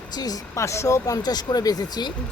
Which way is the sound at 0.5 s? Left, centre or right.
Left.